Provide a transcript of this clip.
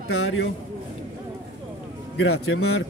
Grazie Marco.